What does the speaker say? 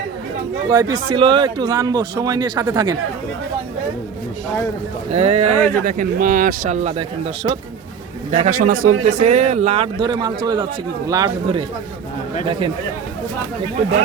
কয় পিস ছিল একটু জানবো, সময় নিয়ে সাথে থাকেন। এই যে দেখেন মাশাআল্লাহ, দেখেন দর্শক দেখাশোনা চলতেছে, লাট ধরে মাল চলে যাচ্ছে কিন্তু, লাট ধরে দেখেন একটু।